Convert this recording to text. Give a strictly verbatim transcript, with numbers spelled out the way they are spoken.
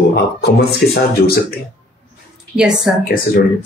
आप कॉमर्स के साथ जोड़ सकते हैं? Yes sir. कैसे जोड़ेंगे?